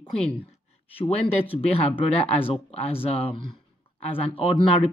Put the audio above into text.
Queen. She went there to be her brother as an ordinary.